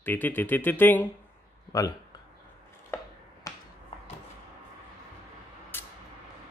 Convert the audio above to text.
Ti, ti, ti, ti, ti, tin. Vale.